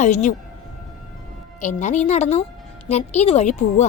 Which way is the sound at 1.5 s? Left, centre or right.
Left.